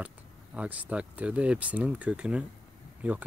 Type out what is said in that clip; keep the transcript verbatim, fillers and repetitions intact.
Aksi takdirde hepsinin kökünü yok.